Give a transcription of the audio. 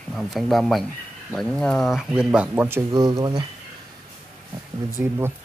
Làm phanh ba mảnh, bánh nguyên bản Bontrager các bác nhé, nguyên zin luôn.